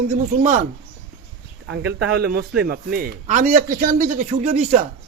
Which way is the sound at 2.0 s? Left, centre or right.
Right.